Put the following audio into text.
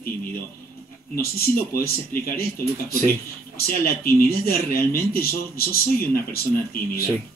Tímido. No sé si lo podés explicar esto, Lucas, porque, o sea, la timidez de realmente yo soy una persona tímida. Sí.